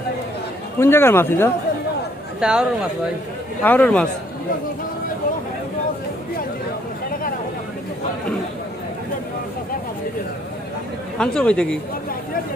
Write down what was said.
কোন জায়গার মাছ এটা? এটা আওরের মাছ ভাই। আওরের মাছ। আনছো কই থাকি?